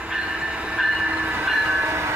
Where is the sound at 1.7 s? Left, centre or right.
Right.